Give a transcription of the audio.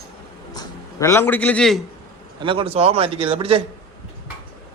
വെള്ളം കുടിക്കില്ല ജി, എന്നെ കൊണ്ട് സ്വഭാവം മാറ്റിക്കരുത്. പിടിച്ചേ.